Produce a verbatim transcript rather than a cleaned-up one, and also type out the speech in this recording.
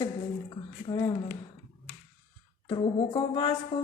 Цибулинка. Беремо другу ковбаску.